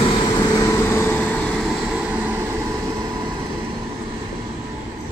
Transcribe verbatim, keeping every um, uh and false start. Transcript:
(no speech)